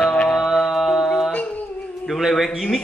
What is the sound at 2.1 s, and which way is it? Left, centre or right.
Speech, centre.